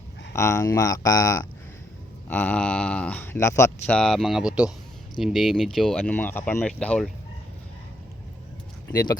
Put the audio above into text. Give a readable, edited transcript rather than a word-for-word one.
Ang maka lapat sa mga buto. Hindi medyo ano mga ka-farmers, dahol. Then pag